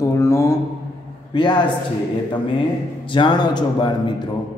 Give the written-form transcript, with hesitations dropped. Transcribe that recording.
વર્તુળનો વ્યાસ છે એ તમે જાણો છો બાળ મિત્રો.